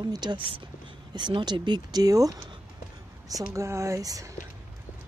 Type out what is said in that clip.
Kilometers. It's not a big deal. So guys.